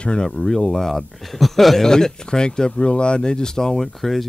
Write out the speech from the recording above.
Turn up real loud. And we cranked up real loud, and they just all went crazy.